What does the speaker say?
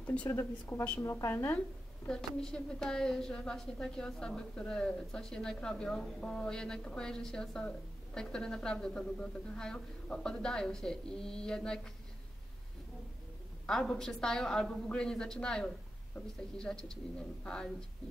W tym środowisku waszym lokalnym? Znaczy mi się wydaje, że właśnie takie osoby, które coś jednak robią, bo jednak capoeirzy się osoby, te, które naprawdę to lubią, to kochają, oddają się i jednak albo przestają, albo w ogóle nie zaczynają robić takich rzeczy, czyli nie wiem, palić, pić.